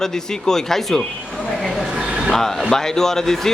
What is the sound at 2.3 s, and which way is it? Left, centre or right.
A man's voice, centre.